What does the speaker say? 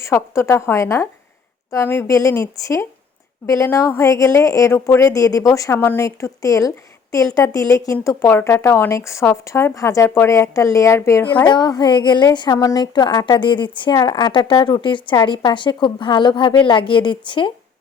শক্তটা হয় না। তো আমি বেলে নিচ্ছি। বেলে নেওয়া হয়ে গেলে এর উপরে দিয়ে দিব সামান্য একটু তেল। তেলটা দিলে কিন্তু পরোটাটা অনেক সফট হয়, ভাজার পরে একটা লেয়ার বের হয়। দেওয়া হয়ে গেলে সামান্য একটু আটা দিয়ে দিচ্ছি, আর আটাটা রুটির চারিপাশে খুব ভালোভাবে লাগিয়ে দিচ্ছি।